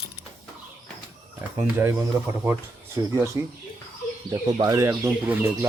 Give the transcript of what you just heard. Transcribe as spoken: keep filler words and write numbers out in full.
এখন যাই বন্ধুরা, ফটাফট ছেড়ে দিয়ে আসি। দেখো বাইরে একদম পুরো মেঘলা।